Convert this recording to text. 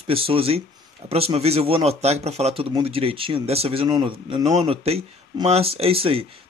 Pessoas aí. A próxima vez eu vou anotar para falar todo mundo direitinho. Dessa vez eu não anotei, mas é isso aí.